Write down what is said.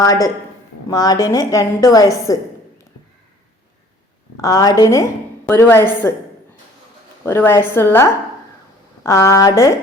മാടിന് 2 വയസ്സ്, ആടിന് 1 വയസ്സ്. 1 വയസ്സുള്ള ആട്.